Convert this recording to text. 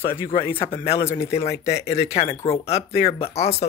So if you grow any type of melons or anything like that, it'll kind of grow up there, but also